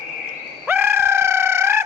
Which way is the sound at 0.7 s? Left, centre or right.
Right.